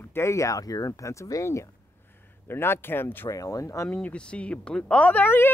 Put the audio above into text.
Day out here in Pennsylvania. They're not chemtrailing. I mean, you can see a blue. Oh, there he